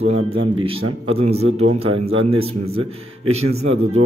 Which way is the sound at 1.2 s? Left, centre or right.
Right.